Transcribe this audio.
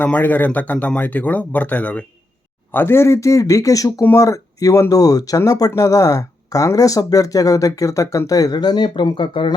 ಮಾಡಿದ್ದಾರೆ ಅಂತಕ್ಕಂಥ ಮಾಹಿತಿಗಳು ಬರ್ತಾ ಇದ್ದಾವೆ. ಅದೇ ರೀತಿ ಡಿ.ಕೆ. ಶಿವಕುಮಾರ್ ಈ ಒಂದು ಚನ್ನಪಟ್ಟಣದ ಕಾಂಗ್ರೆಸ್ ಅಭ್ಯರ್ಥಿಯಾಗೋದಕ್ಕಿರ್ತಕ್ಕಂಥ ಎರಡನೇ ಪ್ರಮುಖ ಕಾರಣ.